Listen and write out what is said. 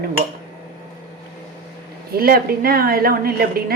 பண்ணுங்க. இல்லை அப்படின்னா எல்லாம் ஒன்றும் இல்லை அப்படின்னா.